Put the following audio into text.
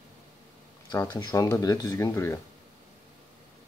Zaten şu anda bile düzgün duruyor.